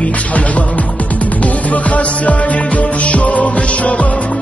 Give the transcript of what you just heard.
می‌طلبم. بوف خسته اگه گفت شام شبم.